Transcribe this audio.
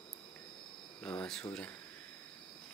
La basura.